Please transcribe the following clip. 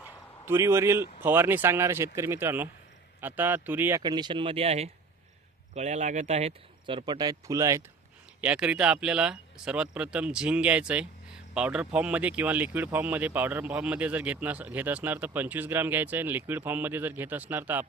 तुरीवरील फवारणी सांगणाऱ्या शेतकरी मित्रांनो, आता तुरी या कंडिशनमध्ये आहे, कळ्या लागत आहेत, चरपट आहेत, फुलं आहेत. याकरिता आपल्याला सर्वात प्रथम झिंक घ्यायचं आहे पावडर फॉर्ममध्ये किंवा लिक्विड फॉर्ममध्ये. पावडर फॉर्ममध्ये जर घेत असणार तर 25 ग्राम घ्यायचं आहे आणि लिक्विड फॉर्ममध्ये जर घेत असणार तर.